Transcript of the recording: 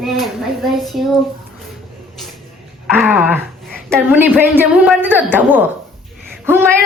Bye bye, see you. હા, તાર મુની fan જેમ હું મારી દીધો ધબો હું મારી.